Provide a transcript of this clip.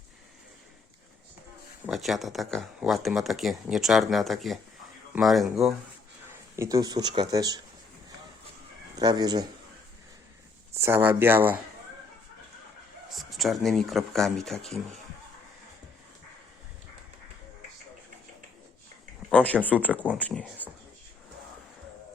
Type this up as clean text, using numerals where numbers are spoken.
Łaciata taka, łaty ma takie nie czarne, a takie marengo. I tu suczka też prawie że cała biała z czarnymi kropkami takimi. 8 suczek łącznie jest.